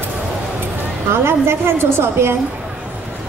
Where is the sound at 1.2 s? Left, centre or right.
Right.